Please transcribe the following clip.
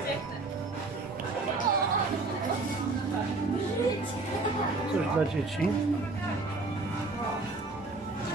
Coś dla dzieci.